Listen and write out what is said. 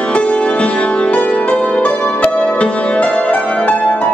(no speech)